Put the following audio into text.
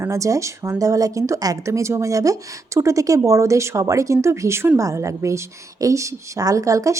যায়। সন্ধ্যাবেলা কিন্তু একদমই জমে যাবে। ছোটো থেকে বড়দের সবারই কিন্তু ভীষণ ভালো লাগবে এই হালকা হালকা।